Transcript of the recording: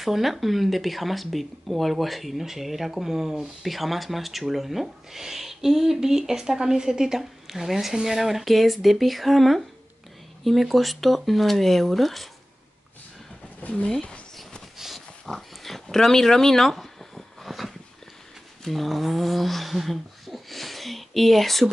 Zona de pijamas VIP o algo así, no sé, era como pijamas más chulos, ¿no? Y vi esta camisetita, la voy a enseñar ahora, que es de pijama y me costó 9 euros. ¿Veis? Romy, Romy, no. No. Y es súper